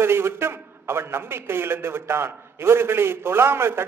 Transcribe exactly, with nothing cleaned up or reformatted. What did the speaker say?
விட்டும் அவன் நம்பிக்கை இழந்து விட்டான். இவர்களை தொழாமல்.